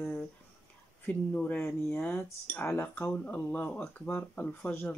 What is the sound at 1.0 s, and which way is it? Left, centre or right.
Speech, centre.